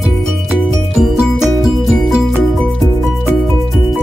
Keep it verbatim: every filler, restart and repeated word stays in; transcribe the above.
(no speech)